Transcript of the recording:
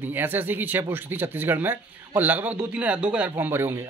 थी, SSC की 6 post थी छत्तीसगढ़ में, और लगभग 2-3 हज़ार, 2000 फॉर्म भरे होंगे।